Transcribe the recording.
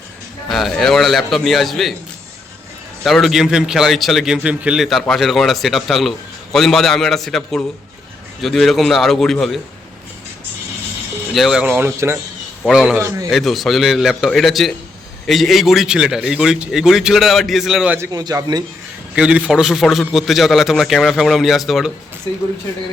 হ্যাঁ, এরকম একটা ল্যাপটপ নিয়ে আসবে, তারপর একটু গেম ফেম খেলার ইচ্ছা হলে গেম ফেম খেললে, তার পাশে এরকম একটা সেট আপ থাকলো। কদিন বাদে আমি একটা সেট আপ করবো, যদিও এরকম না, আরও গরিব হবে। যাই হোক, এখন অন হচ্ছে না, পরে অন হবে। এই তো সজলের ল্যাপটপ, এটা হচ্ছে এই যে এই গরিব ছেলেটার, এই গরিব ছেলেটার আবার ডিএসএলআরও আছে, কোনো চাপ নেই। কেউ যদি ফটোশ্যুট করতে চাও তাহলে তোমরা ক্যামেরা ফ্যামেরা নিয়ে আসতে পারো। সেই গরিব ছেলেটাকে।